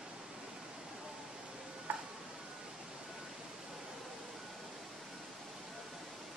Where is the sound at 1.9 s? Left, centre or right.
Right.